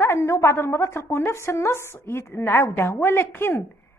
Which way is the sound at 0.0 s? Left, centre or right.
Left.